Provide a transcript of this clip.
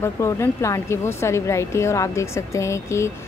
Croton plant की बहुत सारी वैरायटी है और आप देख सकते हैं कि।